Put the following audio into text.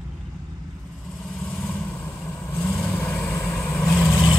(no speech)